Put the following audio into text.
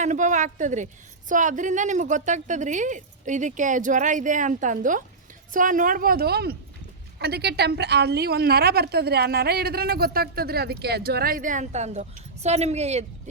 ಅನುಭವ ಆಗ್ತದ್ರಿ. ಸೊ ಅದರಿಂದ ನಿಮಗೆ ಗೊತ್ತಾಗ್ತದ್ರಿ ಇದಕ್ಕೆ ಜ್ವರ ಇದೆ ಅಂತಂದು. ಸೊ ನೋಡ್ಬೋದು, ಅದಕ್ಕೆ ಅಲ್ಲಿ ಒಂದು ನರ ಬರ್ತದ್ರಿ. ಆ ನರ ಹಿಡಿದ್ರೇ ಗೊತ್ತಾಗ್ತದ್ರಿ ಅದಕ್ಕೆ ಜ್ವರ ಇದೆ ಅಂತಂದು. ಸೊ ನಿಮಗೆ.